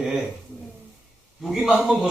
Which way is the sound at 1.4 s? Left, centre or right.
Centre.